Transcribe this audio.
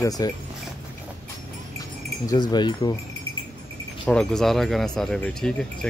जैसे जिस भाई को थोड़ा गुजारा करें सारे भाई, ठीक है।